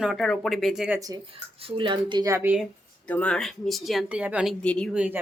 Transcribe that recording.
9টার ওপরে বেজে গেছে, ফুল আনতে যাবে, তোমার মিষ্টি আনতে যাবে, অনেক দেরি হয়ে যাবে।